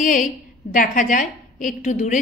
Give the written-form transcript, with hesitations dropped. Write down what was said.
দিয়েই দেখা যায় একটু দূরে।